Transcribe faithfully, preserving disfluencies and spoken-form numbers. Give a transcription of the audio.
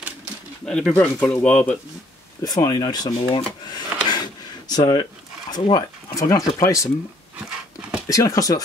And they've been broken for a little while, but they finally noticed them warrant. So I thought, right, if I'm going to have to replace them, it's going to cost about